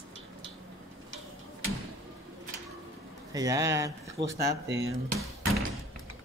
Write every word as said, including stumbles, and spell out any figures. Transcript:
Ayan, close natin.